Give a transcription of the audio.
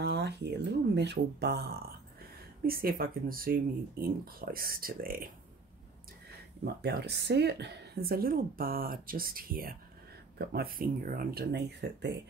Bar here, a little metal bar. Let me see if I can zoom you in close to there. You might be able to see it. There's a little bar just here. Got my finger underneath it there.